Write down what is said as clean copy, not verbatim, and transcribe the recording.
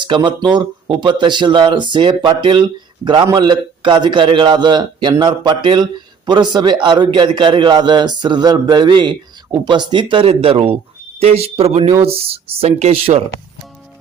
ಕಮತ್ನೂರ್, ಉಪ tahsildar CA Patil, ಗ್ರಾಮ ಲೆಕ್ಕಾಧಿಕಾರಿಗಳಾದ NR Patil, ಪುರಸಭೆ ಆರೋಗ್ಯಾಧಿಕಾರಿಗಳಾದ ಶ್ರೀಧರ್ ಬೆಳವಿ ಉಪಸ್ಥಿತರಿದ್ದರು. ತೇಜ್ ಪ್ರಭು ನ್ಯೂಸ್, ಸಂಕೇಶ್ವರ್.